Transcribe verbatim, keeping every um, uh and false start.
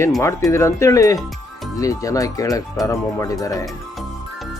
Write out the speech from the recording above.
ಏನು ಮಾಡ್ತಿದ್ದೀರ ಅಂತೇಳಿ ಇಲ್ಲಿ ಜನ ಕೇಳಕ್ಕೆ ಪ್ರಾರಂಭ ಮಾಡಿದ್ದಾರೆ.